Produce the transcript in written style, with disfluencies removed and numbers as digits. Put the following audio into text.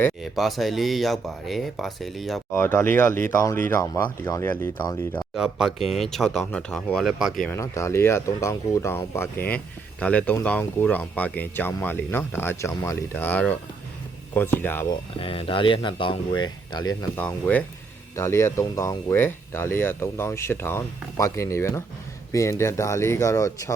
ပါဆယ်လေးရောက်ပါတယ်ပါဆယ်လေးရောက်အော်ဒါလေးက4400ပါဒီကောင်လေးက4400ကပါကင်6200ဟိုကလည်းပါကင်ပဲနော်ဒါလေးက3900ပါကင်ဒါလည်း3900ပါကင်ကျောင်းမလေးနော်ဒါကကျောင်းမလေးဒါကတော့ကော်ဇီလာပေါ့အဲဒါလေးက2000ခွဲဒါလေးက2000ခွဲဒါလေးက3000ခွဲဒါလေးက3800ပါကင်နေပဲနော်ပြီးရင်ဒါလေးကတော့